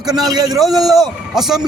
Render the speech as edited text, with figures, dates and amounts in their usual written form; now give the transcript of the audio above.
ఒక 4-5 రోజుల్లో అసెంబ్లీ.